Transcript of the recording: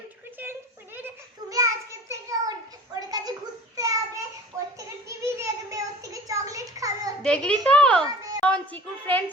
তুমি আজকে থেকে ওর কাছে ঘুরতে হবে, ওর থেকে টিভি দেখবে, ওর থেকে চকলেট খাবে। দেখলি তো চিকুর ফ্রেন্ড।